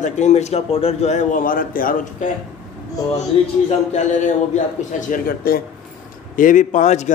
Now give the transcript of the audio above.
दखनी मिर्च का पाउडर जो है वो हमारा तैयार हो चुका है। तो अगली चीज़ हम क्या ले रहे हैं वो भी आपके साथ शेयर करते हैं। ये भी 5।